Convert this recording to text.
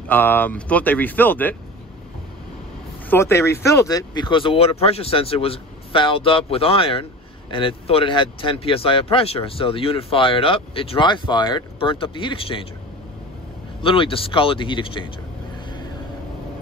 Thought they refilled it. Thought they refilled it because the water pressure sensor was fouled up with iron, and it thought it had 10 PSI of pressure. So the unit fired up, it dry fired, burnt up the heat exchanger. Literally discolored the heat exchanger.